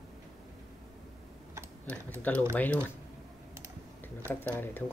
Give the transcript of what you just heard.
Đây, chúng ta lổ máy luôn thì nó cắt ra để thông.